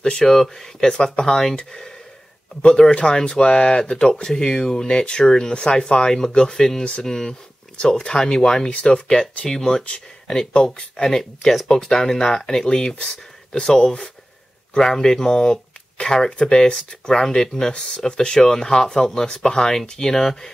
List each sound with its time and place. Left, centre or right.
0.0 s speech: left
0.9 s speech: left
1.6 s speech: left
2.9 s speech: left
3.2 s speech: left
4.4 s speech: left
4.8 s speech: left
9.8 s speech: left
11.1 s speech: centre
16.3 s speech: left